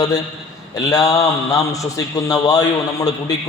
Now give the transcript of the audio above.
എല്ലാം നാം ശ്വസിക്കുന്ന വായു, നമ്മൾ കുടിക്കുന്ന.